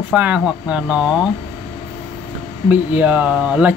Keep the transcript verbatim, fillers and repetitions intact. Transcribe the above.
Pha hoặc là nó bị uh, lệch.